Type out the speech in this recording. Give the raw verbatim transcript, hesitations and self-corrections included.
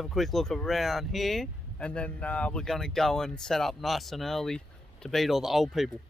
Have a quick look around here, and then uh, we're gonna go and set up nice and early to beat all the old people.